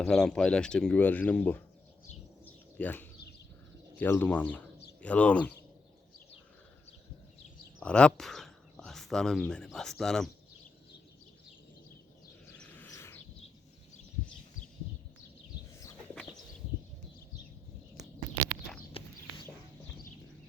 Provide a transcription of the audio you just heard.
Falan paylaştığım güvercinim bu. Gel. Gel dumanlı. Gel oğlum. Arap. Aslanım benim aslanım.